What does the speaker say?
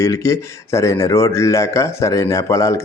వీళ్ళకి సరైన రోడ్లు లేక, సరైన పొలాలకు.